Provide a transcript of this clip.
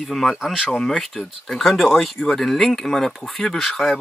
Mal anschauen möchtet, dann könnt ihr euch über den Link in meiner Profilbeschreibung